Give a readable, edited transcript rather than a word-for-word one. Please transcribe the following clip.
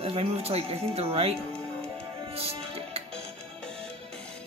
If I move it to, like, I think the right stick.